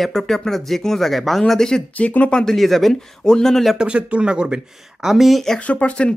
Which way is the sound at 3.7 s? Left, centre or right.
Centre.